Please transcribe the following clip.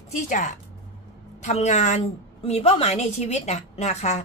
ที่จะ ทำงานมีเป้าหมายในชีวิตนะคะ